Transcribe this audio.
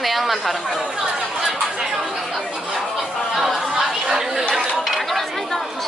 내양만 다른 거. 아니면 사이다.